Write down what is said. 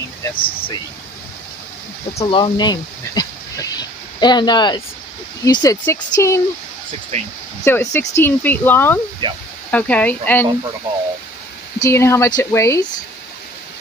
SC. That's a long name. And you said 16? 16. So it's 16 feet long? Yeah. Okay. and From bumper to ball. Do you know how much it weighs?